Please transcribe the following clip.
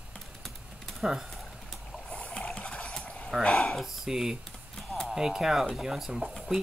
Huh. Alright, let's see. Hey cows, you want some wheat?